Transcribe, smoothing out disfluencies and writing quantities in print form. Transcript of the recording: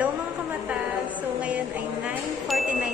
Hello mga kamata! So ngayon ay 9:49.